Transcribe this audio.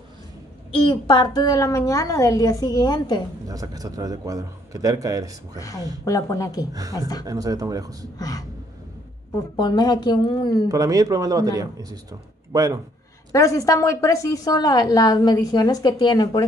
Y parte de la mañana del día siguiente. Ya sacaste otra vez de cuadro. Qué terca eres, mujer. Ay, pues la pone aquí. Ahí está. Ay, no se ve tan muy lejos. Ah, pues ponme aquí un... Para mí el problema es la batería, insisto. Bueno. Pero sí está muy preciso las mediciones que tienen. Por